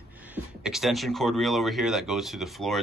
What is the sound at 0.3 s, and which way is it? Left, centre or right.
Speech, centre.